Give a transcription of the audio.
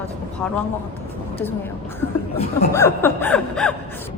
가지고 바로 한 것 같아서 죄송해요.